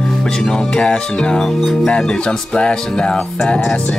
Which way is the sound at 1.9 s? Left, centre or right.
Centre.